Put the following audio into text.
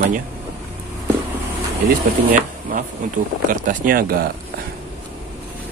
Jadi sepertinya, maaf untuk kertasnya agak.